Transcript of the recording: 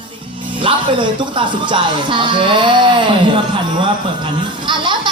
รับไปเลยตุ๊กตาสุขใจ โอเค เปิดทีละแผ่นหรือว่าเปิดแผ่นนี้ อ่ะแล้วแต่